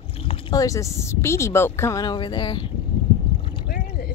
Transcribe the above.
Oh, there's a speedy boat coming over there. Where is it?